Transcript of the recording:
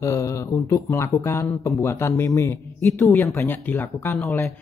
untuk melakukan pembuatan meme. Itu yang banyak dilakukan oleh